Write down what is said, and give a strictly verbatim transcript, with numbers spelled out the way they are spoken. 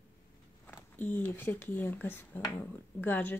И всякие гаджеты.